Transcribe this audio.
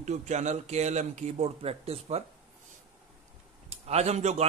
YouTube channel KLM keyboard practice पर। आज हम जो